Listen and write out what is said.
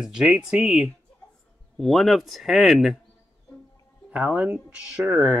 JT, 1 of 10. Alan Sure.